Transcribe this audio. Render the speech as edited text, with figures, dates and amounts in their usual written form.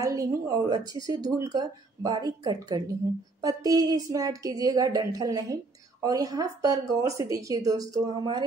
ली हूँ और अच्छे से धुल कर बारीक कट कर ली हूँ। पत्ती ही इसमें ऐड कीजिएगा, डंठल नहीं। और यहाँ पर गौर से देखिए दोस्तों, हमारे।